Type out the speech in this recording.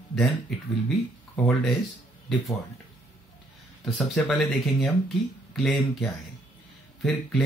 Then it will be called as default. तो सबसे पहले देखेंगे हम कि क्लेम क्या है, फिर क्लेम।